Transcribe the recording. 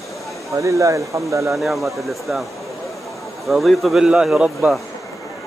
ولله الحمد على نعمة الإسلام. رضيت بالله ربا.